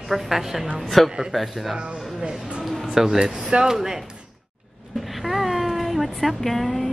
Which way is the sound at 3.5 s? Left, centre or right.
Centre.